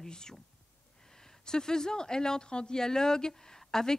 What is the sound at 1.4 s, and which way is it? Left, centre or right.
A woman's voice, centre.